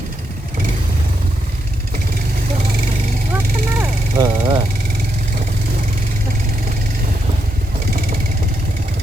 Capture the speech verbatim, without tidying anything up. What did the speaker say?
Ha.